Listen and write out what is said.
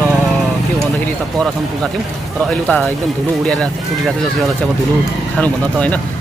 के हो भन्दाखेरि त परसम्म पुगेको थियौँ र अहिले उता एकदम धुलो उडिरहेको थियो, जसले गर्दा चाहिँ अब धुलो खानुभन्दा त होइन।